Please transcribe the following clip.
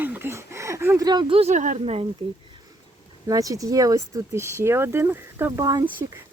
Ну, прям дуже гарненький. Значить, є ось тут іще один кабанчик.